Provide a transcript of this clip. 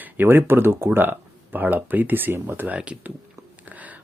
ಇವರಿಬ್ಬರದು ಕೂಡ ಬಹಳ ಪ್ರೀತಿಸಿ ಮದುವೆ ಆಗಿತ್ತು.